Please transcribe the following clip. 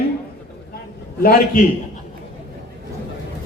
लाडकी.